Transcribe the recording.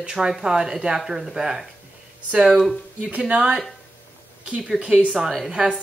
Tripod adapter in the back. So you cannot keep your case on it. It has